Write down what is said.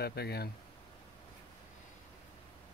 Up again.